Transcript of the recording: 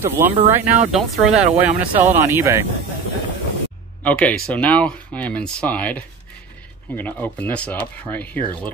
Of lumber right now, don't throw that away. I'm going to sell it on eBay. Okay, so now I am inside. I'm going to open this up right here, a little.